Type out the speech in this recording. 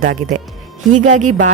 ಹೀಗಾಗಿ.